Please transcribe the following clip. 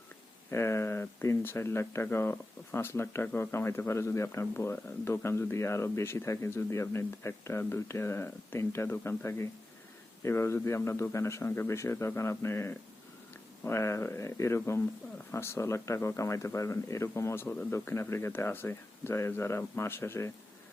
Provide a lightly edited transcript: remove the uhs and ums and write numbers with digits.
3-4 লাখ টাকা, 5 লাখ টাকাও কামাইতে পারে, যদি আপনার দোকান যদি আরো বেশি থাকে, যদি আপনি একটা, দুইটা, তিনটা দোকান থাকে। এভাবে যদি আপনার দোকানের সংখ্যা বেশি হয়, তখন আপনি এরকম 5-6 লাখ টাকাও কামাইতে পারবেন। এরকমও দক্ষিণ আফ্রিকাতে আছে যারা মাস শেষে।